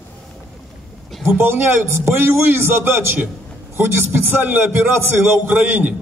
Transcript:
Выполняют боевые задачи в ходе специальной операции на Украине.